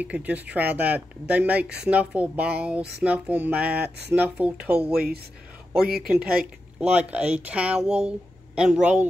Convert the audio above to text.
You could just try that. They make snuffle balls, snuffle mats, snuffle toys, or you can take like a towel and roll